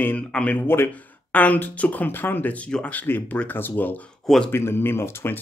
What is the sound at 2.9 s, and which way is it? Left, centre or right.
Speech, left.